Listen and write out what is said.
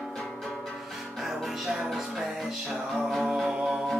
I wish I was special.